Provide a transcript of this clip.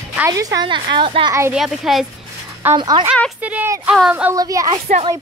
I just found that out, that idea, because on accident, Olivia accidentally